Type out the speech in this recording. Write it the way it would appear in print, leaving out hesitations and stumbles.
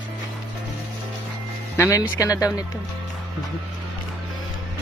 Namimiss ka na daw nito.